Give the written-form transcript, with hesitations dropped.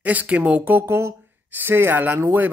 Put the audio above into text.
Es que Moukoko sea la nueva